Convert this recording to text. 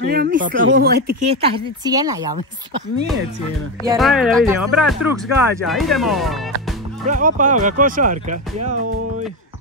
Ja mislila, ovo etiketa, cijena, ja mislim. Nije cijena. Ajde da vidimo, brat Trux gađa, idemo! Opa, evo ga, košarka. Jaoj.